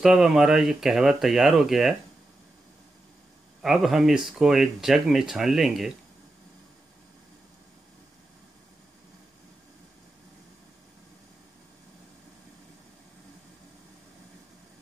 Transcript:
तो अब हमारा ये कहवा तैयार हो गया है। अब हम इसको एक जग में छान लेंगे।